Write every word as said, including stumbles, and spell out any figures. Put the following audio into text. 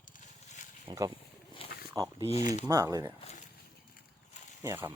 มันก็ ออกดีมากเลยเนี่ย เนี่ยครับ